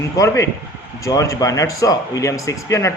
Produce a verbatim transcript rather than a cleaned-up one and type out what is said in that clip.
Corbett, George Bernard Shaw, William Shakespeare না।